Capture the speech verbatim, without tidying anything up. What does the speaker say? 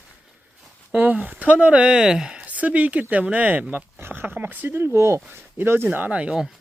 어, 터널에 습이 있기 때문에 막 팍 막 시들고 이러진 않아요.